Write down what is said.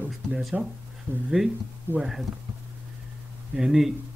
أس 3 في V 1، يعني.